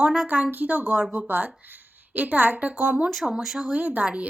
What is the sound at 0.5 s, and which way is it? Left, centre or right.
A woman's voice, right.